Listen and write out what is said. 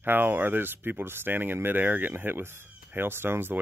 How are those people just standing in midair getting hit with hailstones the way